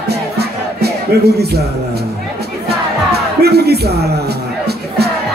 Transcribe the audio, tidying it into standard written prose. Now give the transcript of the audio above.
Men poukisa la? Men poukisa la?